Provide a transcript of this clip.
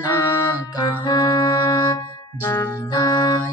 कहाँ, जीना।